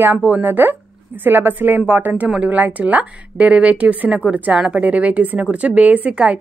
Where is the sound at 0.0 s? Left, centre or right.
Right.